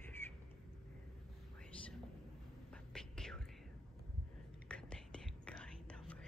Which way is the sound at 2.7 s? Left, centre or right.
Centre.